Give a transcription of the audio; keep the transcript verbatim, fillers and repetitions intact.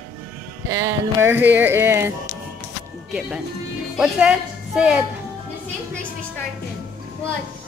And we're here in Gibbon. What's that? Say it. The same place we started. What?